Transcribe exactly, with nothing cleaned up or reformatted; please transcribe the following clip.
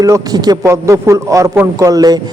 লক্ষ্মীকে পদ্মফুল অর্পণ করলে।